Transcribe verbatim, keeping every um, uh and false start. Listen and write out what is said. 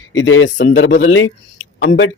ಇದೇ ಸಂದರ್ಭದಲ್ಲಿ ಅಂಬೇಡ್ಕರ್.